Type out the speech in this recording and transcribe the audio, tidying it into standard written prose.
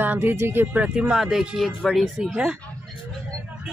गांधी जी की प्रतिमा देखिए, एक बड़ी सी है।